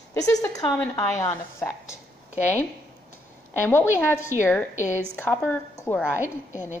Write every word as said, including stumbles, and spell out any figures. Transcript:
This is the common ion effect, okay? And what we have here is copper chloride, and